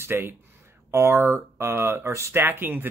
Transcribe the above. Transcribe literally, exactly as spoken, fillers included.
State are uh, are stacking the